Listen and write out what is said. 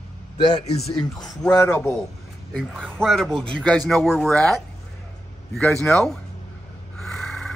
That is incredible. Incredible. Do you guys know where we're at? You guys know?